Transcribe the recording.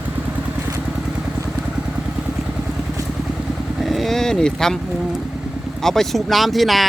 เอ๊ะ นี่ทำเอาไปสูบน้ำที่นา